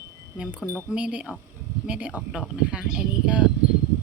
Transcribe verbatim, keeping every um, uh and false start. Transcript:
แมมขนนกไม่ได้ออกไม่ได้ออกดอกนะคะอันนี้ก็